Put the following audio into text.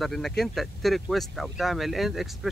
انك انت ت request أو تعمل expression.